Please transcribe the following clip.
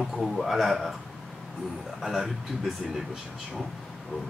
Donc à la rupture de ces négociations.